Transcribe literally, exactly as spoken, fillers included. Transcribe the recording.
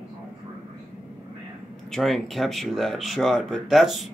Try and capture that shot, but that's